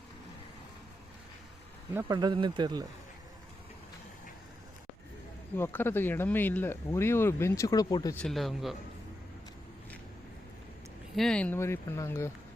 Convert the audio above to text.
என்ன பண்ணுறதுன்னு தெரில. உக்காரதுக்கு இடமே இல்லை. ஒரே ஒரு பெஞ்சு கூட போட்டு வச்சில்ல அவங்க. ஏன் இந்த மாதிரி பண்ணாங்க?